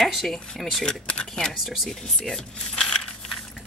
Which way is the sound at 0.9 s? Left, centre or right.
Left.